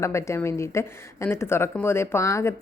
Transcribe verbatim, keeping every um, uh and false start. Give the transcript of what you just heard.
പറ്റാൻ വേണ്ടിയിട്ട്. എന്നിട്ട് തുറക്കുമ്പോൾ അതേ പാകത്തിന്.